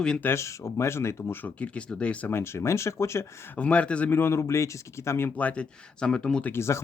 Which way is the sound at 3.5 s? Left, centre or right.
Left.